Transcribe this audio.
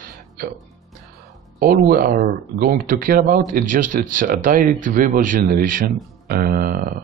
All we are going to care about is just it's a direct vapor generation.